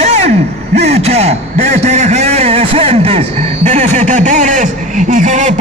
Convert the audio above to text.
Gran lucha de los trabajadores docentes, de los estatales y como